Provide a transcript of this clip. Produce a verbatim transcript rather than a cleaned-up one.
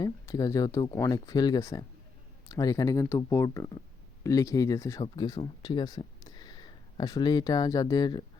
ঠিক আছে, যেহেতু অনেক ফেল গেছে। আর এখানে কিন্তু বোর্ড লিখেই দিয়েছে সব কিছু, ঠিক আছে। আসলে এটা যাদের।